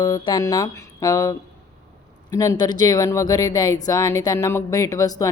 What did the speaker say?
त्यांना नंतर जेवण वगैरे द्यायचं आणि त्यांना मग भेटवस्तू.